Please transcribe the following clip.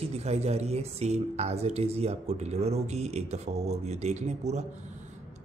दिखाई जा रही है, same as it is ही आपको डिलीवर होगी। एक दफ़ा ओवरव्यू देख लें पूरा।